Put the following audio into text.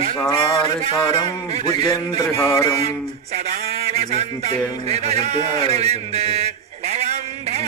सारं भुजगेन्द्रहारं।